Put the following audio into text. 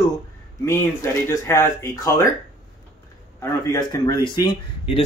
Means that it just has a color. I don't know if you guys can really see. It just